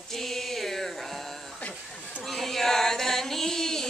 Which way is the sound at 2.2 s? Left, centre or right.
Centre.